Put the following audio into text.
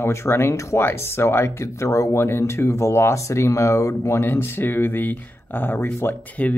It's running twice, so I could throw one into velocity mode, one into the reflectivity.